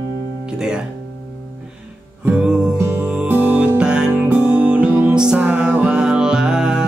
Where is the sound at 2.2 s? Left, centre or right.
Centre.